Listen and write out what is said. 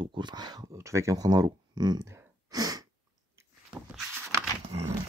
Kurwa, człowiekiem honoru.